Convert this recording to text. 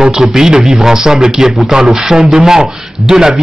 Notre pays, le vivre ensemble qui est pourtant le fondement de la vie.